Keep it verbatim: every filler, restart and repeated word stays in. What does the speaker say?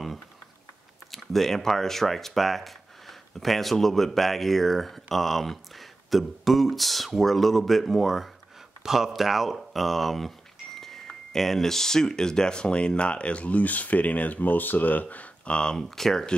The Empire Strikes Back. The pants were a little bit baggier. Um, the boots were a little bit more puffed out. Um, and the suit is definitely not as loose fitting as most of the um, characters.